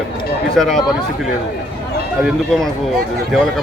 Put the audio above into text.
ఈసారి ఆ పరిస్థితి లేదు. అది ఎందుకో మాకు దేవాలయ.